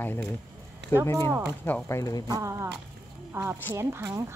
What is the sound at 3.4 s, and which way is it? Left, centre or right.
Speech, right.